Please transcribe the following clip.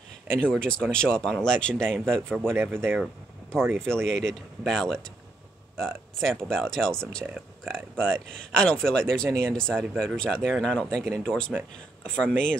and who are just going to show up on election day and vote for whatever their party-affiliated ballot, sample ballot tells them to. Okay, but I don't feel like there's any undecided voters out there, and I don't think an endorsement from me is